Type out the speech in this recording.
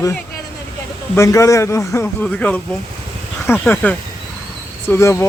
ബംഗാളിയായിട്ട് ശ്രുതിക്ക് എളുപ്പം. ശ്രുതി അപ്പോൾ.